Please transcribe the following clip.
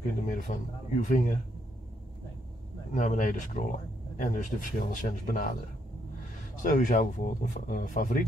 Kunt door middel van uw vinger naar beneden scrollen en dus de verschillende scènes benaderen. Stel, u zou bijvoorbeeld een favoriet.